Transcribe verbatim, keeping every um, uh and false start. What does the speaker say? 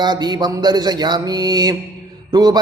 தீபம் தரிசயாமி. தூப.